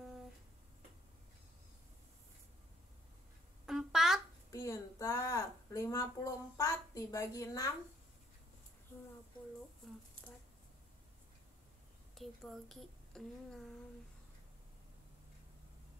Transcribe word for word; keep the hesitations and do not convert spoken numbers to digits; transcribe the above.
Empat. Pintar. lima puluh empat dibagi enam. lima puluh empat dibagi enam.